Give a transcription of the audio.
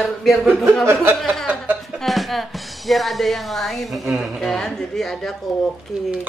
Biar berbunga-bunga. Biar ada yang lain gitu kan. Jadi ada co-working.